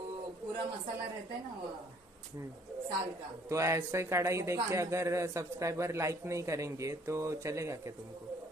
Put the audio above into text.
पूरा मसाला रहता है ना वो साल का। तो ऐसे कढ़ाई देख के अगर सब्सक्राइबर लाइक नहीं करेंगे तो चलेगा क्या तुमको?